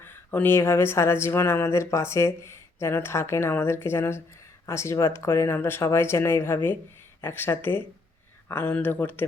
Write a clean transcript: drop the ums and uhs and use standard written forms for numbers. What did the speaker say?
উনি এভাবে সারা জীবন আমাদের পাশে যেন থাকেন, আমাদেরকে যেন আশীর্বাদ করেন, আমরা সবাই যেন এভাবে একসাথে আনন্দ করতে।